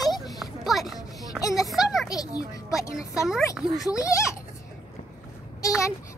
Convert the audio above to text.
But in the summer it usually is. And